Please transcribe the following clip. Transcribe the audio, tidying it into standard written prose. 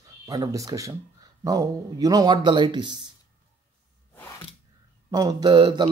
Point of discussion. Now you know what the light is. Now the